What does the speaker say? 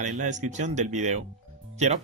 En la descripción del video. Quiero